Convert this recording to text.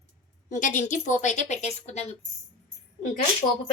ఇంకా దీనికి పోపు అయితే పెట్టేసుకుందాం. ఇంకా పోపు.